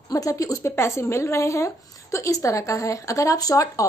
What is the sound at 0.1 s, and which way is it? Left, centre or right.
A woman's voice, left.